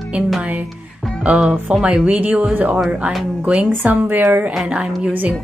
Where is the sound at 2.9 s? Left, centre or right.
Right.